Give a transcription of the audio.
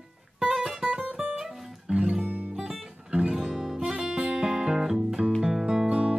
(no speech)